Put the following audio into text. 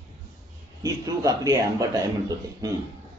ही चूक आपली आहे, आंबट आहे म्हणतो ते.